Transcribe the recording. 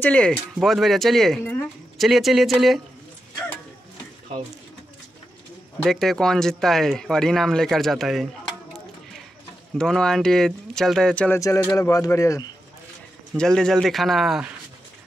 चलिए, बहुत बढ़िया, चलिए चलिए चलिए चलिए। देखते हैं कौन जीतता है और इनाम लेकर जाता है। दोनों आंटी चलते हैं, चलो चलो चलो, बहुत बढ़िया, जल्दी जल्दी खाना।